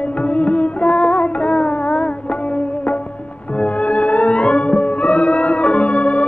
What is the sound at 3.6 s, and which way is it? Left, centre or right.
Music, left.